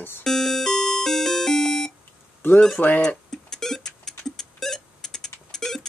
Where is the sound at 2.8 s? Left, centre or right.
Left.